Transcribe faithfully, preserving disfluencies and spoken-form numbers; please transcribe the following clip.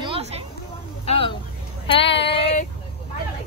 Oh. Hey.